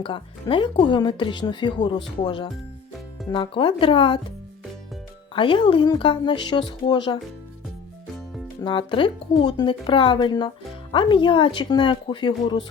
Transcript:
На яку геометричну фігуру схожа? На квадрат. А ялинка на що схожа? На трикутник, правильно. А м'ячик на яку фігуру